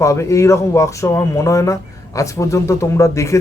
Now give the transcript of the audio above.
পাবে। এই রকম ওয়ার্কশপ আমার মনে হয় না আজ পর্যন্ত তোমরা দেখে।